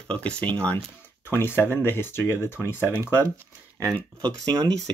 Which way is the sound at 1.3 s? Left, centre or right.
Left.